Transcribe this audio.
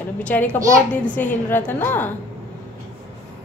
बेचारी का बहुत दिन से हिल रहा था ना।